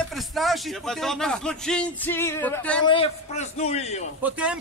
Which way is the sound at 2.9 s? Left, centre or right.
Centre.